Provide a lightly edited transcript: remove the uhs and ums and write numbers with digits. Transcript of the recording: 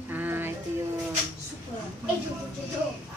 Ah, ito yun.